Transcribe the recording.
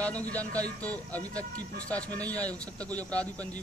अपराधों की जानकारी तो अभी तक की पूछताछ में नहीं आई, हो सकता कोई अपराधी पंजी।